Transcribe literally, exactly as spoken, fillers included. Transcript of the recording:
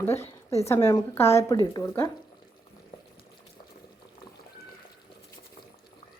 ഈ സമയം നമുക്ക് കായപ്പൊടി ഇട്ട് കൊടുക്കാം.